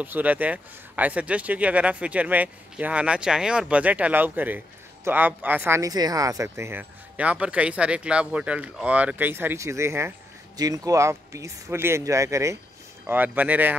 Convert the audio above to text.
खूबसूरत है। I suggest you कि अगर आप फ्यूचर में यहाँ आना चाहें और बजट अलाउ करें तो आप आसानी से यहाँ आ सकते हैं। यहाँ पर कई सारे क्लब, होटल और कई सारी चीज़ें हैं जिनको आप पीसफुली एंजॉय करें और बने रहें।